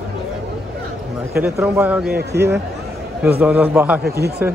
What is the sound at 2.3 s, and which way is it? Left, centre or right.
Speech, right.